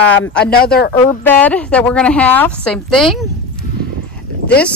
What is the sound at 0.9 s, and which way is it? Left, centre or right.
A woman's voice, centre.